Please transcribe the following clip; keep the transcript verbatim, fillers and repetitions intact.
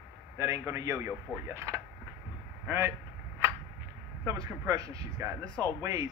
That ain't gonna yo-yo for you. All right? That's how much compression she's got. And this all weighs.